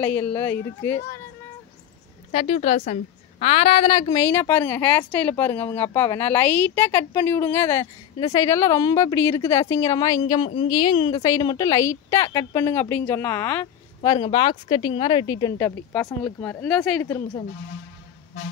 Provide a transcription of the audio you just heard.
எல்லாம் இருக்குது. தட்டி விட்றா சாமி. ஆராதனாக்கு மெயினாக பாருங்கள், ஹேர் ஸ்டைலை பாருங்கள். அவங்க அப்பாவை நான் லைட்டாக கட் பண்ணி விடுங்க. அதை இந்த சைடெல்லாம் ரொம்ப இப்படி இருக்குது அசிங்கரமாக. இங்கேயும் இந்த சைடு மட்டும் லைட்டாக கட் பண்ணுங்க அப்படின்னு சொன்னால் பாருங்க, பாக்ஸ் கட்டிங் மாதிரி வெட்டிட்டு வந்துட்டு அப்படி பசங்களுக்கு மாதிரி. இந்த சைடு திரும்ப சாமி.